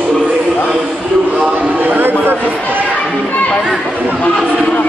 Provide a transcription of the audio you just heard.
36 Kilogramm.